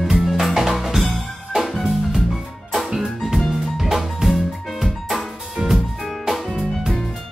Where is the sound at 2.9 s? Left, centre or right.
Centre.